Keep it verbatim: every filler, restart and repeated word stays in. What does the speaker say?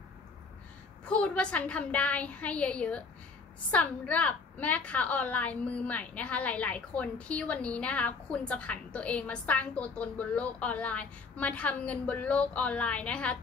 พูดว่าฉันทำได้ให้เยอะๆสำหรับแม่ค้าออนไลน์มือใหม่นะคะ หลายๆ คนที่วันนี้นะคะ คุณจะผันตัวเองมาสร้างตัวตนบนโลกออนไลน์ มาทำเงินบนโลกออนไลน์นะคะ